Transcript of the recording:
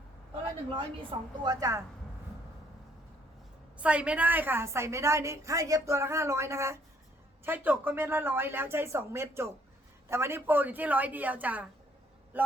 ตัวละ100มี2ตัวจ้ะ ใส่ไม่ได้ค่ะ ใส่ไม่ได้นี่ค่าเย็บตัวละ500นะคะ ใช้จกก็เม็ดละ100แล้วใช้2เม็ดจก แต่วันนี้โปรอยู่ที่100เดียวจ้ะ